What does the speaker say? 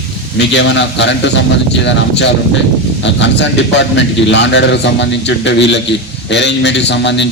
మీకు ఏమైనా కరెంటు సంబంధించి ఏదైనా అంశాలు ఉంటే కన్సర్న్ డిపార్ట్మెంట్కి, లాండ్ ఆర్డర్కి సంబంధించి ఉంటే వీళ్ళకి అరేంజ్మెంట్కి సంబంధించి.